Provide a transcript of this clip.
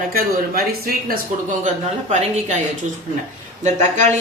அது ஒரு மாதிரி ஸ்வீட்னஸ் கொடுக்குங்கிறதுனால பரங்கிக்காயை சூஸ் பண்ணேன். இந்த தக்காளி.